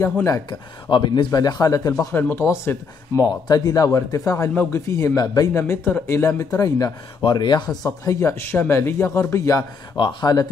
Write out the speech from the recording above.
هناك. وبالنسبة لحالة البحر المتوسط معتدلة وارتفاع الموج فيه ما بين متر إلى مترين، والرياح السطحية شمالية غربية. وحالة.